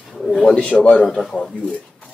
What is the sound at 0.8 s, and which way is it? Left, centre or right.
Speech, left.